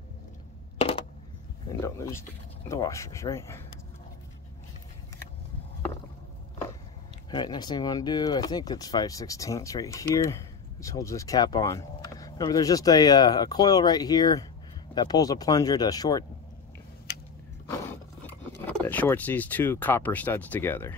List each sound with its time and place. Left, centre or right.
0.7 s a sound: left
1.7 s speech: centre
7.2 s speech: centre
17.6 s speech: centre